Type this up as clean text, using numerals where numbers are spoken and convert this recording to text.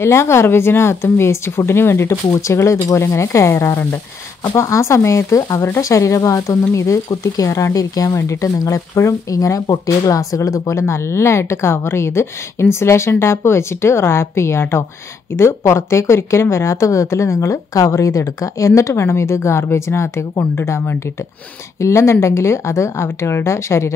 എല്ലാ ഗാർബേജിനകത്തും വേസ്റ്റ് ഫുഡിന് വേണ്ടിയിട്ട് പൂച്ചകൾ ഇതുപോലെ ഇങ്ങനെ കയറാറുണ്ട്. അപ്പോൾ ആ സമയത്ത് അവരുടെ ശരീരഭാഗത്തൊന്നും ഇത് കുത്തി കയറാണ്ടിരിക്കാൻ വേണ്ടിയിട്ട് നിങ്ങളെപ്പോഴും ഇങ്ങനെ പൊട്ടിയ ഗ്ലാസ്സുകൾ ഇതുപോലെ നല്ലതായിട്ട് കവർ ചെയ്ത് ഇൻസുലേഷൻ ടാപ്പ് വെച്ചിട്ട് റാപ്പ് ചെയ്യുക കേട്ടോ. ഇത് പുറത്തേക്ക് ഒരിക്കലും വരാത്ത വിധത്തിൽ നിങ്ങൾ കവർ ചെയ്തെടുക്കുക. എന്നിട്ട് വേണം ഇത് ഗാർബേജിനകത്തേക്ക് കൊണ്ടിടാൻ വേണ്ടിയിട്ട്. ഇല്ലെന്നുണ്ടെങ്കിൽ അത് അവറ്റകളുടെ ശരീര